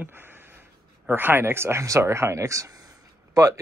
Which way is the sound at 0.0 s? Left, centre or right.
Right.